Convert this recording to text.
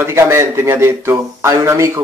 Praticamente mi ha detto: hai un amico